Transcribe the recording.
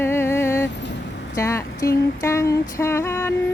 อ จะจริงจังฉัน